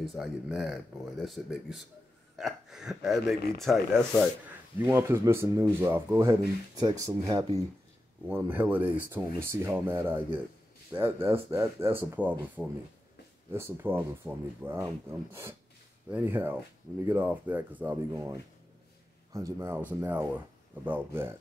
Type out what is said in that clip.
I get mad, boy. That shit make me that make me tight. That's like, you want to piss Mr. News off, go ahead and text some happy one of them holidays to him and see how mad I get. That's a problem for me. That's a problem for me. But anyhow, let me get off that because I'll be going 100 miles an hour about that.